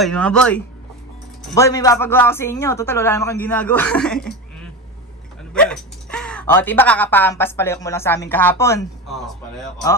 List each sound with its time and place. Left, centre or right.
0.0 s a man's voice: centre
5.5 s speech: centre